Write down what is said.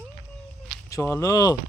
চলো।